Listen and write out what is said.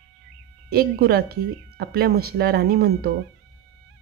एक गुराखी आपल्या म्हशीला राणी म्हणतो.